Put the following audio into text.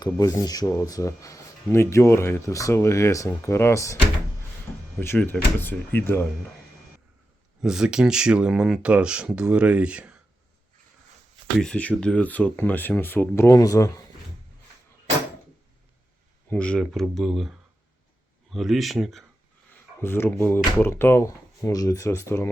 Без нічого. Це не дергаєте, все легесенько. Раз. Ви чуєте, як працює ідеально. Закінчили монтаж дверей 1900 на 700 бронза. Вже прибили налічник, зробили портал, вже ця сторона.